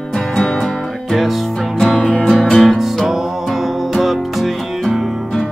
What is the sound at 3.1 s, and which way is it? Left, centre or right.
Music, centre.